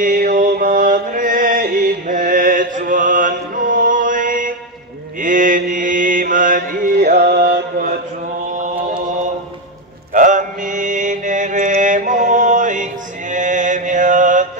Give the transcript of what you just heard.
O Madre, in mezzo a noi, vieni Maria qua giù, cammineremo insieme a te.